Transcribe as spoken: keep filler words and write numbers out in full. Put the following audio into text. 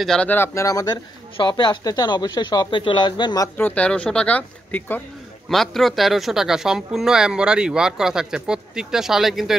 যারা যারা আপনারা আমাদের শপে আসতে চান অবশ্যই শপে চলে আসবেন। মাত্র তেরোশো টাকা, ঠিক কর, মাত্র তেরোশো টাকা। সম্পূর্ণ এমব্রয়ডারি ওয়ার্ক করা থাকছে প্রত্যেকটা শালে কিন্তু।